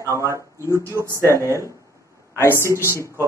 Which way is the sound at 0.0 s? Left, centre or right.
Right.